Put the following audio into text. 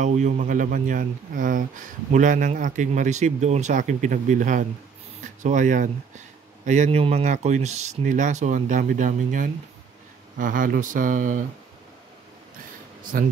Yung mga laman yan mula ng aking ma-receive doon sa aking pinagbilhan. So ayan. Ayan yung mga coins nila. So ang dami-dami niyan. Halos sa